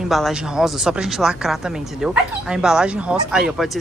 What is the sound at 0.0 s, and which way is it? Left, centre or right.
Speech, centre.